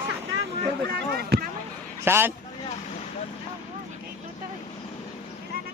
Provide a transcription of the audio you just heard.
Saan?